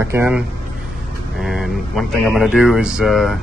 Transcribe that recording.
Back in, and one thing I'm going to do is